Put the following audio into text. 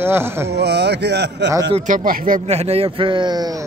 هادو تما أحبابنا هنايا في.